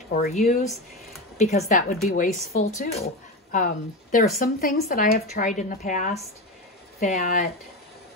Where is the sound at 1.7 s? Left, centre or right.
Left.